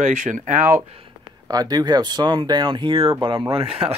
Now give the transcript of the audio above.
Out. I do have some down here, but I'm running out of